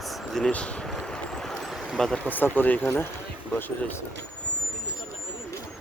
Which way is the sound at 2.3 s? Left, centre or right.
Left.